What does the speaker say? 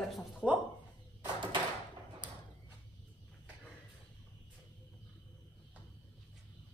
La puissance 3.